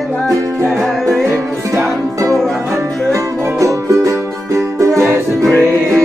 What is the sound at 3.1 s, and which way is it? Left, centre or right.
Music, right.